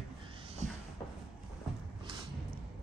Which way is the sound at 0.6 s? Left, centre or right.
Right.